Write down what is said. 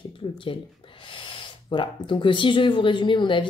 Je sais plus lequel. Voilà, donc si je devais vous résumer mon avis.